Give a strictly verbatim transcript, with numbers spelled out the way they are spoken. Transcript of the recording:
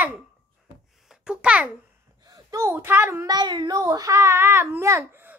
북한. 또 다른 말로 하면.